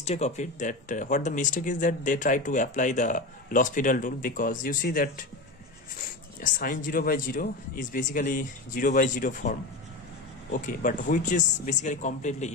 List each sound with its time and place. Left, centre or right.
0.0 s speech: left
6.4 s speech: left